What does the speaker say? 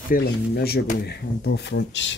Failing miserably on both fronts.